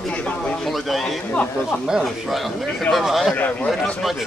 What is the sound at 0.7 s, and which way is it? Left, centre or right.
Speech, centre.